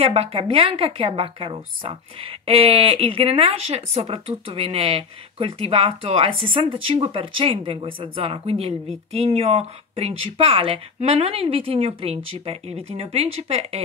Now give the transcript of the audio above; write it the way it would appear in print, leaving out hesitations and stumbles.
A bacca bianca che a bacca rossa. E il Grenache soprattutto viene coltivato al 65% in questa zona, quindi è il vitigno principale, ma non il vitigno principe. Il vitigno principe è